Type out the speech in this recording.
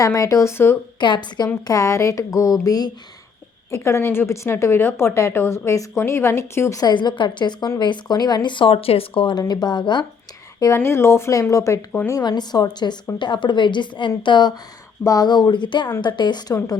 Tomatoes, capsicum, carrot, gobi, ఇక్కడ నేను చూపించినట్టు వీడియో పొటాటోస్ వేసుకొని ఇవన్నీ క్యూబ్ సైజులో కట్ చేసుకొని వేసుకొని ఇవన్నీ సార్ట్ చేసుకోవాలండి బాగా. ఇవన్నీ లో ఫ్లేమ్లో పెట్టుకొని ఇవన్నీ సార్ట్ చేసుకుంటే అప్పుడు వెజ్జెస్ ఎంత బాగా ఉడికితే అంత టేస్ట్ ఉంటుంది.